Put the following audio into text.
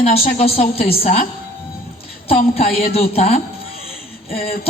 Naszego sołtysa, Tomka Jeduta.